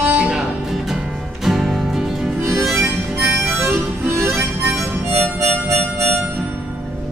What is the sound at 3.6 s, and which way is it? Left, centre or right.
Harmonica, right.